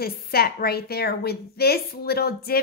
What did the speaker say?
To set right there with this little